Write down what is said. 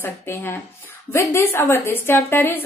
सकते हैं। With this our this chapter is।